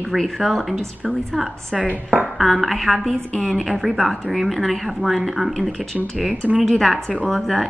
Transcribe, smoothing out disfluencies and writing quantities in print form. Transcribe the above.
Refill and just fill these up. So I have these in every bathroom, and then I have one in the kitchen too. So I'm gonna do that so all of the